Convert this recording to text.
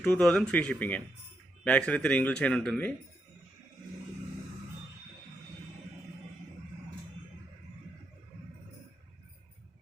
2000 free shipping అండి. Back side అయితే రింగుల chain ఉంటుంది.